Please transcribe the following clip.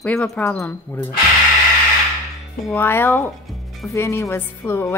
We have a problem. What is it? While Vinny flew away,